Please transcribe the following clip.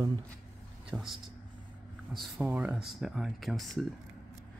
Just as far as the eye can see.